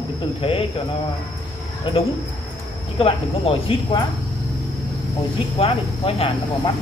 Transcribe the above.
Cái tư thế cho nó đúng, chứ các bạn đừng có ngồi xít quá, ngồi xít quá thì khói hàn nó vào mắt.